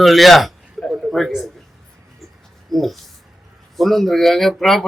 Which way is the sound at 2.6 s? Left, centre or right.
Centre.